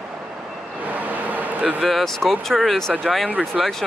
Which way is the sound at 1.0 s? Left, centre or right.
Right.